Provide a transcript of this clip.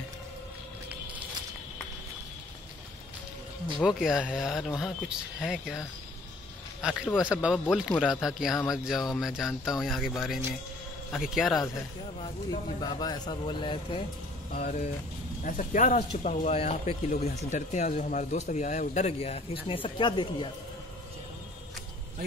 वो क्या है यार, वहाँ कुछ है क्या? आखिर वो ऐसा बाबा बोल क्यों रहा था कि यहाँ मत जाओ, मैं जानता हूँ यहाँ के बारे में, आखिर क्या राज है? क्या बात थी कि बाबा ऐसा बोल रहे थे और ऐसा क्या राज छुपा हुआ है यहाँ पे कि लोग यहाँ से डरते हैं। जो हमारा दोस्त अभी आया वो डर गया कि उसने ऐसा क्या देख लिया।